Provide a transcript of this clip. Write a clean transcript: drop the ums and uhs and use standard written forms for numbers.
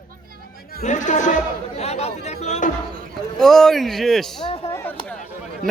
ও শেষ।